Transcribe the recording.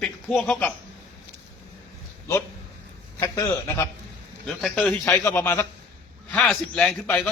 ติดพ่วงเข้ากับ รถ แทรกเตอร์นะครับหรือแทรกเตอร์ที่ใช้ก็ประมาณสัก50แรงขึ้นไปก็